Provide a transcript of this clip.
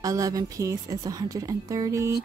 11 piece is 130.